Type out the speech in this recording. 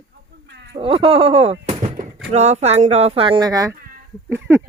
โอ้โห รอฟังรอฟังนะคะ